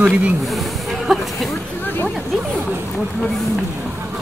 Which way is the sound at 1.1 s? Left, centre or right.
Centre.